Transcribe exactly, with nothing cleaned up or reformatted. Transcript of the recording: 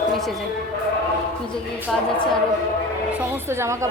নিচে যাই, নিচে গিয়ে কাজ আছে আরও, সমস্ত জামা কাপড়।